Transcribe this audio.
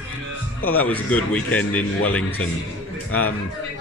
Well, that was a good weekend in Wellington.